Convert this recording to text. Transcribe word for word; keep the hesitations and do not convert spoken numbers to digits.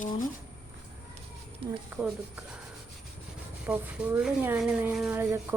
പോണു. ഒതുക്കുക. അപ്പോൾ ഫുള്ള് ഞാൻ നിങ്ങളിതൊക്കെ.